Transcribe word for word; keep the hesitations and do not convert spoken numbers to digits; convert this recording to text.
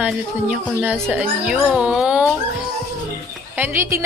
Hanap na niya kung nasaan yung... Henry, tingnan.